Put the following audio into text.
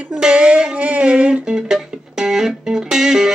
Made.